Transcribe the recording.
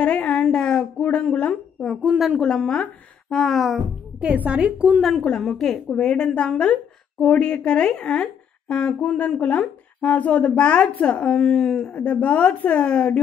And Kudankulam, Koonthankulam. Okay, sorry, Koonthankulam. Okay, Vedanthangal, Kodiyakkarai and Koonthankulam. So the birds.